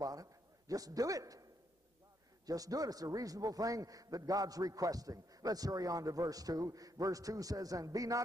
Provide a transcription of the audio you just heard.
About it. Just do it. Just do it. It's a reasonable thing that God's requesting. Let's hurry on to verse 2. Verse 2 says, and be not